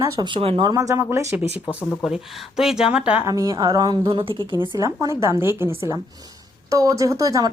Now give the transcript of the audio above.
সবসময় নর্মাল জামাগুলোই সে বেশি পছন্দ করে। তো এই জামাটা আমি রংধনু থেকে কিনেছিলাম, অনেক দাম দিয়ে কিনেছিলাম। তো যেহেতু জামাটা